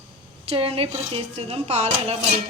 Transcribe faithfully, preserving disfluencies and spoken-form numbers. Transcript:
చూడండి, ఇప్పుడు తీస్తుందాం. పాలు ఎలా మరుగు.